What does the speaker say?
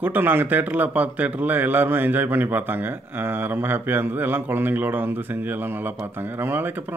கூட்டம் நாங்கள் தேட்டரில் பார்த்த தேட்டரில் எல்லாருமே என்ஜாய் பண்ணி பார்த்தாங்க. ரொம்ப ஹாப்பியாக இருந்தது. எல்லாம் குழந்தைங்களோட வந்து செஞ்சு எல்லாம் நல்லா பார்த்தாங்க. ரொம்ப நாளைக்கு அப்புறம்.